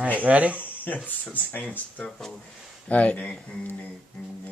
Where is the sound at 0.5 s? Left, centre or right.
Left.